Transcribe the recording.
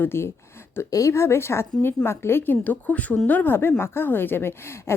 দিয়ে। তো এইভাবে 7 মিনিট মাখলেই কিন্তু খুব সুন্দরভাবে মাখা হয়ে যাবে।